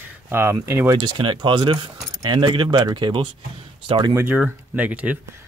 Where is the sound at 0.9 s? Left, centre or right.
Right.